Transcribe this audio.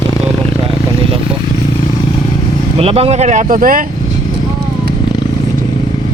Tutulong sa kanila po. Malabang na ka di ato te?